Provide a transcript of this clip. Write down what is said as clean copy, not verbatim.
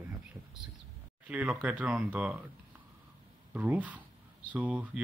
Actually located on the roof, so you